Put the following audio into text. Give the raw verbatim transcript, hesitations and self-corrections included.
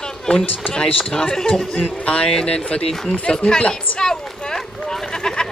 Und drei Strafpunkten einen verdienten vierten Platz.